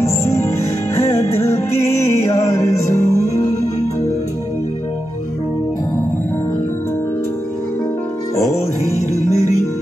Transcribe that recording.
सी है दिल की आरज़ू। ओ हीर मेरी।